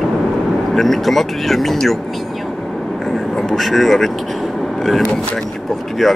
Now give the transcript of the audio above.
Comment tu dis le Minho? Minho. L'embouchure avec les montagnes du Portugal.